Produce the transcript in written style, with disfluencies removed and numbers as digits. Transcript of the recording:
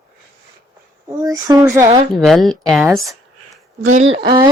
Who served well as well.